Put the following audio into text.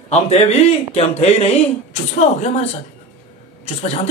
हम थे भी कि हम थे ही नहीं। चुस्पा हो गया हमारे साथ। चुस्पा जानते?